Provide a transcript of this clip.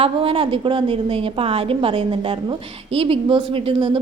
ബാബുമോൻ അതിൽ കൂടെ വന്നിരുന്നു കഴിഞ്ഞപ്പോൾ ആരും പറയുന്നുണ്ടായിരുന്നു ഈ ബിഗ് ബോസ് വീട്ടിൽ നിന്ന്.